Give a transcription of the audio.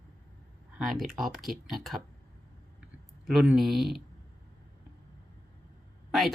Hybrid Off Grid นะครับ รุ่นนี้ ไม่